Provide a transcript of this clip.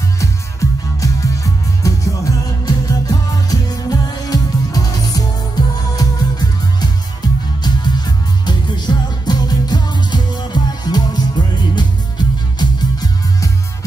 Put your hand in a parting wave. Make a shroud pulling comes through a backwash frame.